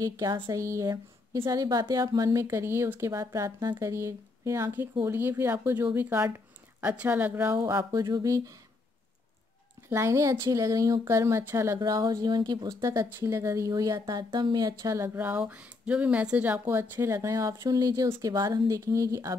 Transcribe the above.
क्या सही है। ये सारी बातें आप मन में करिए, उसके बाद प्रार्थना करिए, फिर आंखें खोलिए। फिर आपको जो भी कार्ड अच्छा लग रहा हो, आपको जो भी लाइनें अच्छी लग रही हो, कर्म अच्छा लग रहा हो, जीवन की पुस्तक अच्छी लग रही हो या तारतम्य अच्छा लग रहा हो, जो भी मैसेज आपको अच्छे लग रहे हो आप चुन लीजिए। उसके बाद हम देखेंगे कि अब।